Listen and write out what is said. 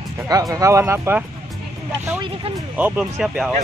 Kakak warna apa? Nggak tahu, ini kan belum. Oh, belum siap ya? Oh.